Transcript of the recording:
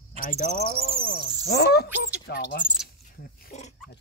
Ai đó. ចប់ហ៎។